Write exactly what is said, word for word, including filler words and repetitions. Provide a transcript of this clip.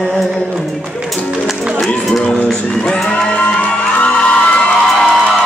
Is brushing.